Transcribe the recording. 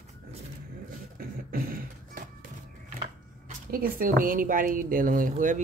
It can still be anybody you're dealing with. Whoever